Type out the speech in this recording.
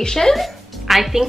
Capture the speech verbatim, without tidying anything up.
I think.